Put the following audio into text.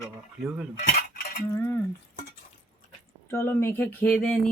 বাবা, খুলেও গেল। চলো মেখে খেয়ে দিয়ে নি।